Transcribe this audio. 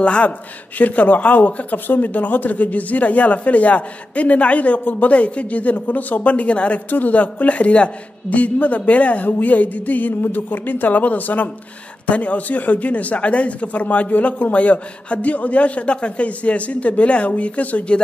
Lahaa shirkan oo caawa ka qabsoomi doona hotelka Jaziira ayaa la filayaa in dhinacyada ay khudbado ay ka jeedeen kuna soo bandhigeen aragtidooda kula xiriira diidmada beelaha Hawiye ay diidan yihiin muddo kordhinta 2da sano. Tani oo sii xoojinaysa cadaadiska Farmaajo la kulmayo haddii odayaasha dhaqanka iyo siyaasiyiinta beelaha Hawiye kasoo jeeda.